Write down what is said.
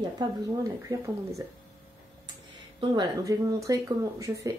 Il n'y a pas besoin de la cuire pendant des heures. Donc voilà, donc je vais vous montrer comment je fais.